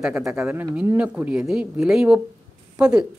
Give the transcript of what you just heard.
தக தகன்னு மின்னக்கூடியது, விலை ஒப்பது.